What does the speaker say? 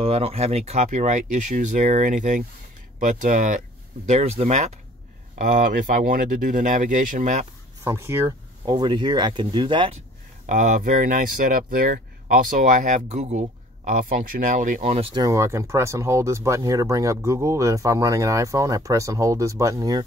I don't have any copyright issues there or anything, but there's the map. If I wanted to do the navigation map from here over to here, I can do that. Very nice setup there. Also, I have Google functionality on the steering wheel. I can press and hold this button here to bring up Google, and if I'm running an iPhone, I press and hold this button here.